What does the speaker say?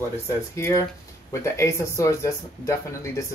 What it says here. With the Ace of Swords, definitely this